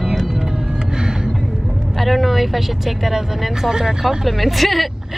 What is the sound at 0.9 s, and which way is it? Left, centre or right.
Music, centre.